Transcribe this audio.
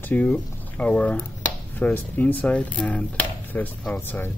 To our first inside and first outside.